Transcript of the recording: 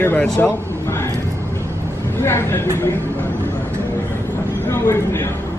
Here by itself.